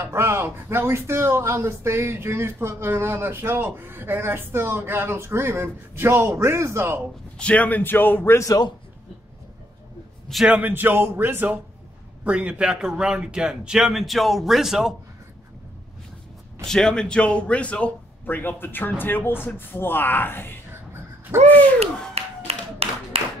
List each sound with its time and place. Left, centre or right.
0.0 s speech: right
7.3 s a man's voice: centre; by 8.5 s left
8.5 s a man's voice: left
10.4 s speech: right
12.3 s a man's voice: centre
16.6 s a man's voice: centre; by 20.5 s left
21.3 s speech: right